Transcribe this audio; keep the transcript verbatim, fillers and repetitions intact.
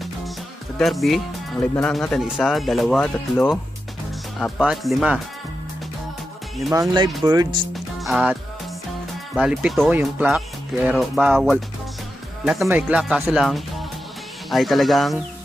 Sa derby, ang live na lang natin, isa, dalawa, tatlo, apat, lima. Limang live birds at bali pito yung clock, pero bawal lahat na may clock, kaso lang ay talagang